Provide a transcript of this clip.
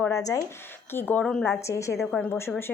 করা যায়, কি গরম লাগছে। এসে দেখো আমি বসে বসে।